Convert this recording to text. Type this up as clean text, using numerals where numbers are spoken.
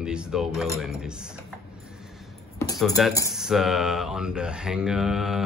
This doorbell and this. So that's on the hanger.